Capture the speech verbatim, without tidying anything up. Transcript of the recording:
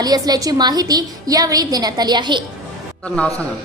आली असल्याची माहिती यावेळी देण्यात आली आहे. सर, नाव सांगा.